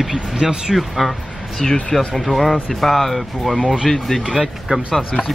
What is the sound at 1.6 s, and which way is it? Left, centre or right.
Speech, left.